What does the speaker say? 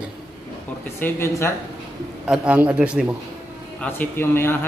47, sir. At ang address nimo? Sitio Mayahay.